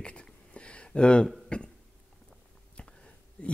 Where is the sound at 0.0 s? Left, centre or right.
Left.